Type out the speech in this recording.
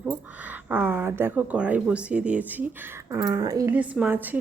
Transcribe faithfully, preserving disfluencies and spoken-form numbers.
আর দেখো কড়াই বসিয়ে দিয়েছি। ইলিশ মাছের।